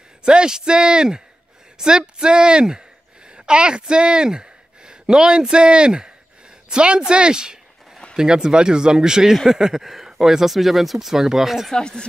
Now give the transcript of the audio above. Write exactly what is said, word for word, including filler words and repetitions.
sechzehn, siebzehn, achtzehn, neunzehn, zwanzig. Den ganzen Wald hier zusammengeschrien. Oh, jetzt hast du mich aber in Zugzwang gebracht. Jetzt hab ich dich.